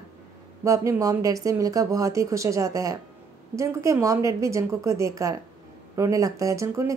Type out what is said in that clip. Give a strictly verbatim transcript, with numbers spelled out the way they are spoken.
वो अपने mom dad से मिलकर बहुत ही खुश हो जाता है। जंगकुक के मॉम डैड भी जंगकुक को देखकर रोने लगता है। जंगकुक ने।